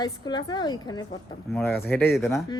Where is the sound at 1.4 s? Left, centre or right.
Centre.